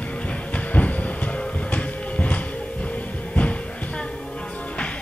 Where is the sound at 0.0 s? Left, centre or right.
Left.